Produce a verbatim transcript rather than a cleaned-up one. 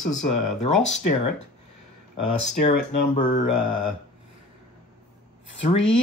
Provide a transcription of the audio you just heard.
This is uh, they're all Starrett. Uh, Starrett number uh, three.